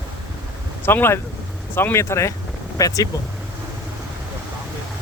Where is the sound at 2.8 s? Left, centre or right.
Left.